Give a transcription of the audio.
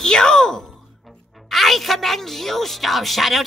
You! I commend you, Storm Shadow,